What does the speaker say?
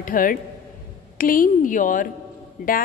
Third, clean your.